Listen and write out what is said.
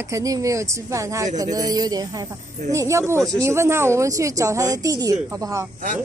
肯定没有吃饭，他可能有点害怕。你要不你问他，我们去找他的弟弟，好不好？